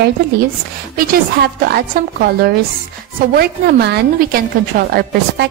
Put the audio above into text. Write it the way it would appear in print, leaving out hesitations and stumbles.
The leaves, we just have to add some colors. Sa work naman, we can control our perspective.